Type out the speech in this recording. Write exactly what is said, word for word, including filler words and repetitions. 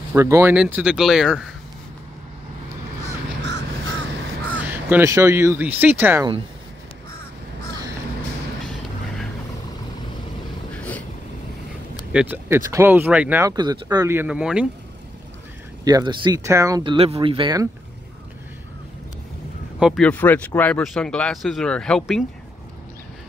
We're going into the glare. I'm gonna show you the Seatown. It's, it's closed right now because it's early in the morning. You have the Seatown delivery van. Hope your Fred Scriber sunglasses are helping.